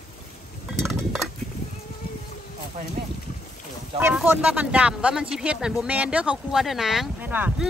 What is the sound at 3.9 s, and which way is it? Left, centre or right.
Speech, centre.